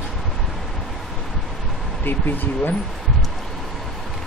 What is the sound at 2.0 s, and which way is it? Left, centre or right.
Speech, left.